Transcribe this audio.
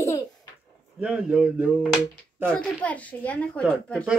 Ля-ля-ля. Так, Що ти перший? Я не хочу перший. так, Тепер.